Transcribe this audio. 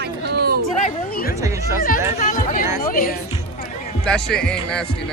Did I really? You're taking shots of that shit? Nasty ass. That shit ain't nasty.